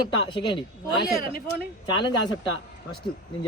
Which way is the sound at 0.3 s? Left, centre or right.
Centre.